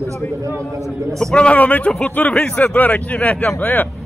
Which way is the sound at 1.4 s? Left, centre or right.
Left.